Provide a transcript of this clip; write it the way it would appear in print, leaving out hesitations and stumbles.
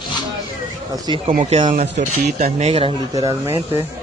Así es como quedan las tortillitas negras, literalmente.